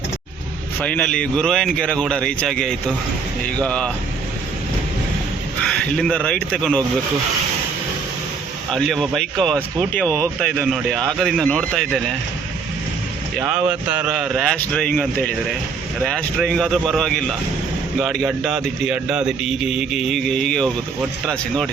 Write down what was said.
Finally Guruvayanakere ಕೂಡ reach ಆಗಿ ಆಯಿತು. ಈಗ ಇಲ್ಲಿಂದ ರೈಟ್ ತಗೊಂಡು ಹೋಗಬೇಕು. ಅಲ್ಲಿ ಒಬ್ಬ ಬೈಕ್ ಸ್ಕೂಟಿಯವ ಹೋಗ್ತಾ ಇದ್ದಾನೆ ನೋಡಿ, ಆಗದಿಂದ ನೋಡ್ತಾ ಇದ್ದೇನೆ. ಯಾವ ಥರ ರ್ಯಾಶ್ ಡ್ರೈವಿಂಗ್ ಅಂತ ಹೇಳಿದರೆ, ರ್ಯಾಶ್ ಡ್ರೈವಿಂಗ್ ಆದರೂ ಪರವಾಗಿಲ್ಲ, ಗಾಡಿಗೆ ಅಡ್ಡ ದಿಡ್ಡಿ ಅಡ್ಡ ದಿಡ್ಡಿ ಹೀಗೆ ಹೀಗೆ ಹೀಗೆ ಹೀಗೆ ಹೋಗೋದು ಒಟ್ರಾಸಿ ನೋಡಿ.